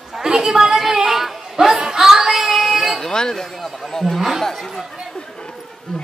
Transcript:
Ini gimana nih, Bos Ale? Gimana tuh? Ya.